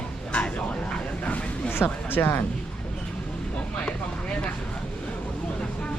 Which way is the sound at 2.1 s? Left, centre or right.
Left.